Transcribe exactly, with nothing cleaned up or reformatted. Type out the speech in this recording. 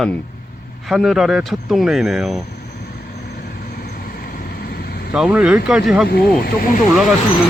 하늘 아래 첫 동네이네요. 자, 오늘 여기까지 하고 조금 더 올라갈 수 있는.